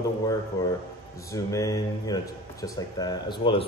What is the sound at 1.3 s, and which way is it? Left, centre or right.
Speech, centre.